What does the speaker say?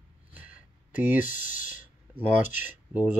30 मार्च 2000।